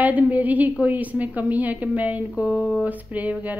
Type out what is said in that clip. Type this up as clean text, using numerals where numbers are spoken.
शायद मेरी ही कोई इसमें कमी है कि मैं इनको स्प्रे वगैरह।